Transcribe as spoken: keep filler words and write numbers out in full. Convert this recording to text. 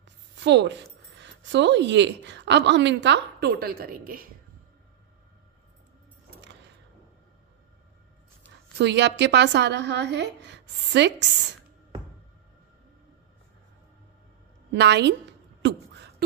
four. So ये अब हम इनका टोटल करेंगे। सो, ये आपके पास आ रहा है six nine to.